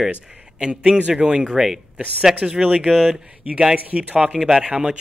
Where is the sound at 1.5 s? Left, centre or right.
Centre.